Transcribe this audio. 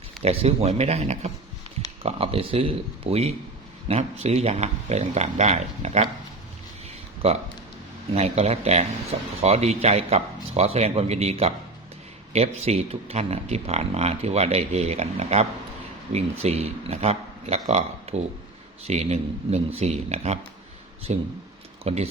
แต่ซื้อหวยไม่ได้นะครับ ก็เอาไปซื้อปุ๋ยนะครับ ซื้อยาอะไรต่างๆได้นะครับ ก็ ไงก็แล้วแต่ขอดีใจกับขอแสดงความยินดีกับ FC ทุกท่านนะที่ผ่านมาที่ว่าได้เฮกันนะครับ วิ่ง 4 นะครับ แล้วก็ถูก 4114 นะครับ ซึ่งคนที่